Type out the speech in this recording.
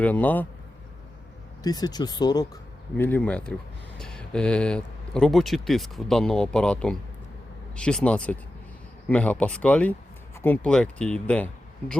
Ширина 1040 мм. Робочий тиск в даного апарату 16 мегапаскалій. В комплекті йде.